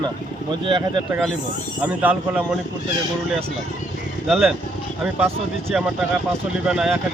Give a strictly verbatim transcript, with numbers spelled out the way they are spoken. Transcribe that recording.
না, বলছে এক হাজার টাকা নিব। আমি ডালখোলা মণিপুর থেকে গরু নিয়ে আসলাম, জানলেন? আমি পাঁচশো দিচ্ছি, আমার টাকা পাঁচশো নিবে না, এক হাজার।